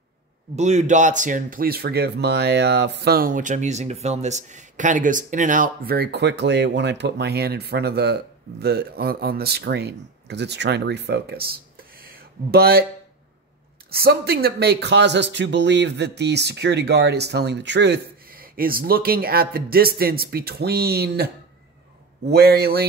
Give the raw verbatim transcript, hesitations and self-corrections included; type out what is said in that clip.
blue dots here, and please forgive my uh, phone, which I'm using to film this, kind of goes in and out very quickly when I put my hand in front of the, the on, on the screen, because it's trying to refocus. But something that may cause us to believe that the security guard is telling the truth is looking at the distance between where Elaine